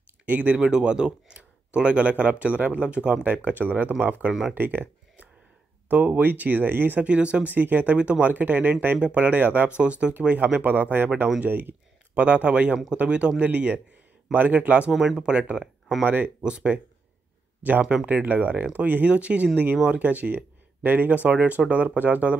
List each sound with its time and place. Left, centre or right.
0.2 s speech: right
0.7 s speech: centre; by 2.8 s right
2.8 s speech: right
3.3 s speech: right
4.3 s speech: centre
4.6 s speech: right
5.9 s speech: right
7.0 s speech: right
9.8 s speech: right
14.9 s speech: centre
18.0 s speech: right